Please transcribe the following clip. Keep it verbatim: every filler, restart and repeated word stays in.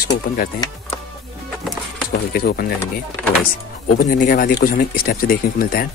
इसको ओपन करते हैं, इसको हल्के से ओपन करेंगे। तो गाइस ओपन करने के बाद ये कुछ हमें इस टाइप से देखने को मिलता है।